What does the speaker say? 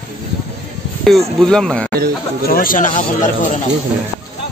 বুঝলাম না। সমস্যা না, আপনার করে না।